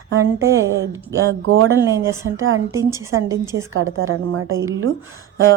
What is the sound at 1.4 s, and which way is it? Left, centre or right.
Speech, right.